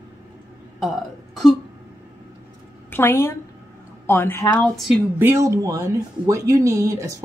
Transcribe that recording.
coop plan on how to build one, what you need as